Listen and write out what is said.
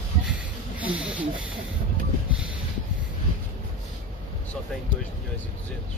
Só tem 2 milhões e 200.